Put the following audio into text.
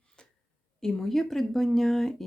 І моє придбання,